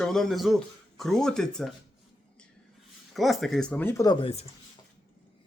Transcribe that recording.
Воно внизу крутиться. Класне крісло, мені подобається.